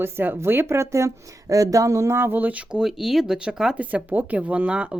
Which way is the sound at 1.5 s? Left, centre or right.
Right.